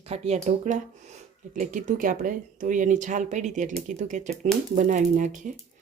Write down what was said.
ખાટિયા ઢોકળા. એટલે કીધું કે આપણે તુરિયાની છાલ પડી હતી, એટલે કીધું કે ચટણી બનાવી નાખીએ.